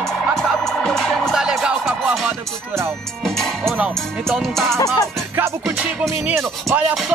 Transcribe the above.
Acabo com você, não tá legal, acabou a roda cultural. Ou não? Então não tá mal. Acabo contigo, menino, olha só.